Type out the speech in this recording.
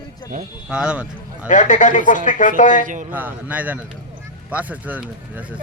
हा, आरामात. या ठिकाणी कुस्ती खेळतोय. हा, नाही जाणार तो. 65 झालं जास्त.